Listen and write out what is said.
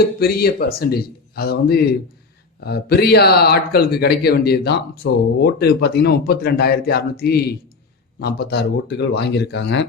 பெரிய பர்சன்டேஜ். அதை வந்து பெரிய ஆட்களுக்கு கிடைக்க வேண்டியது தான். ஸோ ஓட்டு பார்த்தீங்கன்னா 32,646 ஓட்டுகள் வாங்கியிருக்காங்க.